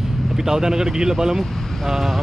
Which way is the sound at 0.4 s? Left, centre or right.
Centre.